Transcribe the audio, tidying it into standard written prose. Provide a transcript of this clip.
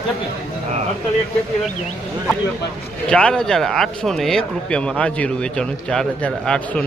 4801 રૂપિયામાં આ જીરું વેચાણું, 4800.